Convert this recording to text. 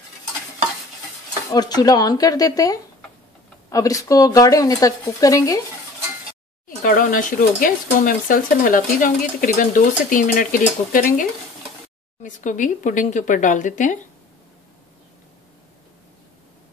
और चूल्हा ऑन कर देते हैं। अब इसको गाढ़े होने तक कुक करेंगे। गाढ़ा होना शुरू हो गया। इसको मैं मुसलसल हिलाती जाऊंगी, तकरीबन 2 से 3 मिनट के लिए कुक करेंगे। हम इसको भी पुडिंग के ऊपर डाल देते हैं।